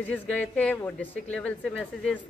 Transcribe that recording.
गए थे, वो डिस्ट्रिक्ट लेवल से मैसेजेस।